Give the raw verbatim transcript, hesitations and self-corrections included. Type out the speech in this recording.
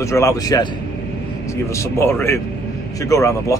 Drill out the shed to give us some more room. Should go around the block.